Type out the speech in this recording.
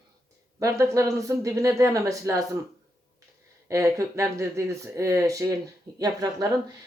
Bardaklarınızın dibine değmemesi lazım. Köklendirdiğiniz şeyin yaprakların.